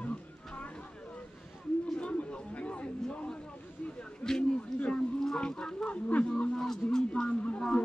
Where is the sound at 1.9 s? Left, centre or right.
Left.